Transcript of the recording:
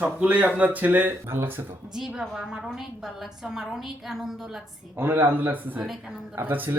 সবগুলোই আপনার ছেলে। ভালো লাগছে তো? জি বাবা, আমার অনেক ভালো লাগছে, আমার অনেক আনন্দ লাগছে। অনেক আনন্দ লাগছে। অনেক আনন্দ। আপনার ছেলে।